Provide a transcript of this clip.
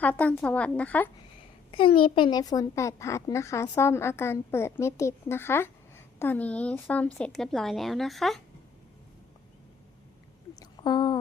คะต่างจังหวัดนะคะ เครื่องนี้เป็น iPhone 8 Plus นะคะ ซ่อมอาการเปิดไม่ติดนะคะ ตอนนี้ซ่อมเสร็จเรียบร้อยแล้วนะคะ ก็